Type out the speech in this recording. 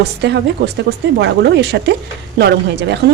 কষতে হবে, কষতে কষতে বড়াগুলো এর সাথে নরম হয়ে যাবে। এখনও।